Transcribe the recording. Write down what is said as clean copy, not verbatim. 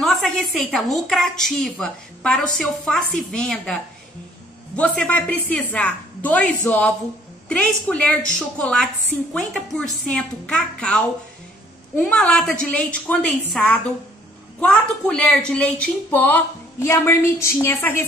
Nossa receita lucrativa para o seu Faça e Venda. Você vai precisar 2 ovos, 3 colheres de chocolate 50% cacau, uma lata de leite condensado, 4 colheres de leite em pó e a marmitinha. Essa